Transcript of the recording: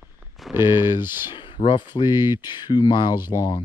is roughly 2 miles long.